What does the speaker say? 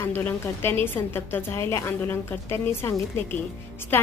आंदोलनकर्त्यांनी संतप्त झालेल्या आंदोलनकर्त्यांनी सांगितले की.